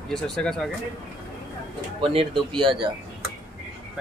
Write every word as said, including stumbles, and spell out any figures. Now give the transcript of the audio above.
ये सरसों का साग है। पनीर दो प्याजा।